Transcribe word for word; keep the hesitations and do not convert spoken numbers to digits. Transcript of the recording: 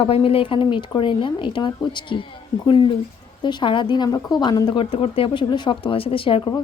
সবাই মিলে এখানে মিট করে নিলাম। এটা আমার পুচকি গুল্লু। তো সারাদিন আমরা খুব আনন্দ করতে করতে যাবো, সেগুলো সব তোমাদের সাথে শেয়ার করবো।